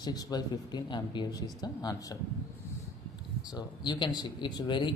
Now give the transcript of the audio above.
6 by 15 amperes is the answer. So you can see it's very